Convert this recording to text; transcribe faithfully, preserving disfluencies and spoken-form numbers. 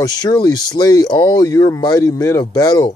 Surely slay all your mighty men of battle.